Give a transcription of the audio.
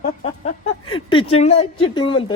Teaching नाही, cheating म्हणतो.